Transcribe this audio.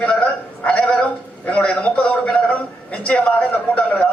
உறுப்பினர்கள் அனைவரும், எங்களுடைய இந்த 30 உறுப்பினர்களும் நிச்சயமாக இந்த கூட்டங்கள்.